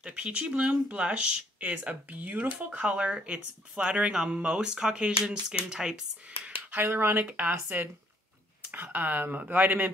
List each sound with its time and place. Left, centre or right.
0.0 s speech: right
6.7 s speech: right
7.2 s speech: right
8.9 s speech: right